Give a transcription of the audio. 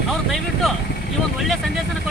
ಅವರು ದಯವಿಟ್ಟು ಈ ಒಂದು ಒಳ್ಳೆಯ ಸಂದೇಶನ.